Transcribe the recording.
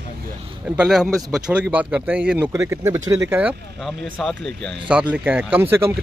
पहले हम इस बछड़े की बात करते हैं। ये नुकरे कितने बछड़े लेके आए आप? हम ये 7 लेके आए हैं। 7 लेके आए हैं। कम से कम।